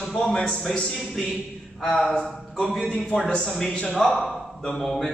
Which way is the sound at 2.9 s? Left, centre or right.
Left.